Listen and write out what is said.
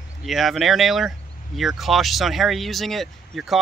You have an air nailer, you're cautious on how you're using it, you're